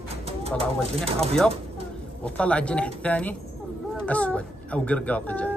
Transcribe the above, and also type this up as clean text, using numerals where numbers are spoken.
طلع أول جنح أبيض وطلع الجنح الثاني أسود أو قرقاطي جاي.